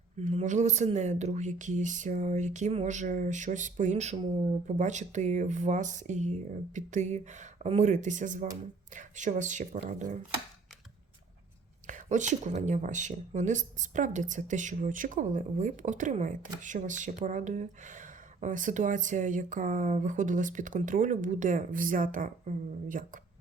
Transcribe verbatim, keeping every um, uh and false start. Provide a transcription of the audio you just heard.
Ну, можливо, це недруг якийсь, е, який може щось по-іншому побачити в вас і піти миритися з вами. Що вас ще порадує? Очікування ваші, вони справдяться. Те, що ви очікували, ви отримаєте. Що вас ще порадує? Е, Ситуація, яка виходила з-під контролю, буде взята е, як?